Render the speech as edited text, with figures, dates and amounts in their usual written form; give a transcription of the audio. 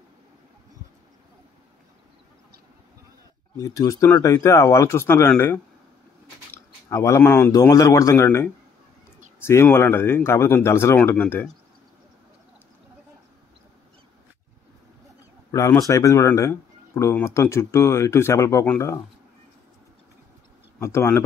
మీరు చూస్తున్నట్టయితే ఆ వల చూస్తున్నారు కదండి, ఆ వల మనం దోమల దగ్గర కొడతాం కదండి, సేమ్ వల అండి అది, కాకపోతే కొంచెం దలసరిగా ఉంటుంది అంతే. ఇప్పుడు ఆల్మోస్ట్ అయిపోయింది చూడండి. ఇప్పుడు మొత్తం చుట్టూ ఎటు చేపలు పోకుండా మొత్తం అన్ని.